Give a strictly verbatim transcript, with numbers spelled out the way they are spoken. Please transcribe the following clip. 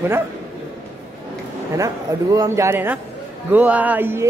ना, है ना। और वो हम जा रहे हैं ना गोवा। ये।